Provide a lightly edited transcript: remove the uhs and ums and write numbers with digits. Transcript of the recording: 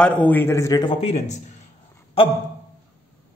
ROA, that is rate of appearance. अब।